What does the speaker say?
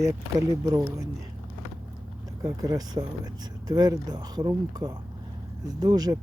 Як калібровані. Така красавиця. Тверда, хрумка, з дуже